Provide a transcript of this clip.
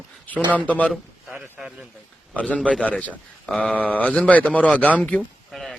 શું નામ તમારું? અર્જનભાઈ ધારેચા. અર્જનભાઈ, તમારું આ ગામ કયું?